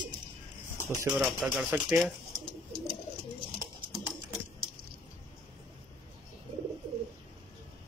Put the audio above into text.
उससे वो राब्ता कर सकते हैं।